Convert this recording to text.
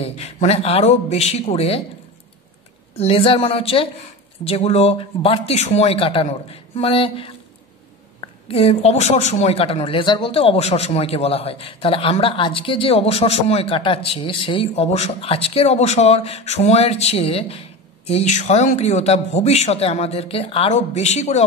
মানে আরও বেশি করে, লেজার মানে হচ্ছে যেগুলো বাড়তি সময় কাটানোর, মানে অবসর সময় কাটানোর, লেজার বলতে অবসর সময়কে বলা হয়। তাহলে আমরা আজকে যে অবসর সময় কাটাচ্ছি, সেই অবসর, আজকের অবসর সময়ের চেয়ে এই স্বয়ংক্রিয়তা ভবিষ্যতে আমাদেরকে আরও বেশি করে।